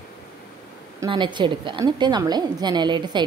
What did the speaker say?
നനച്ചെടുക്കുക. എന്നിട്ട് നമ്മൾ ജനലയുടെ സൈഡിൽ.